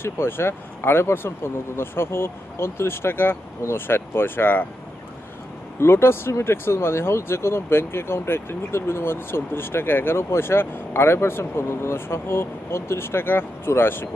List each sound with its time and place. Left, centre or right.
0.0 s speech: left
5.8 s speech: left